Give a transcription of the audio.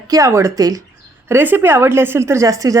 नक्की आवडतील. रेसिपी आवडली असेल तर जास्तीत जास्त.